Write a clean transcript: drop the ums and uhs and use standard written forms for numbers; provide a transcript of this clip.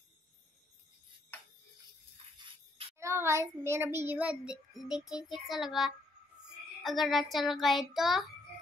Hello guys, मेरा video देख के कैसा लगा? अगर अच्छा लगा है तो।